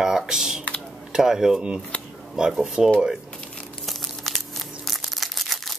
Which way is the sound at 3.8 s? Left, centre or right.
Centre.